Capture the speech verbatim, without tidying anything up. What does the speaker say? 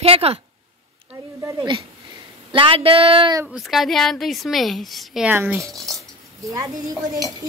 फेंक। लाड, उसका ध्यान तो इसमें, श्रेया में। दीदी को देखती।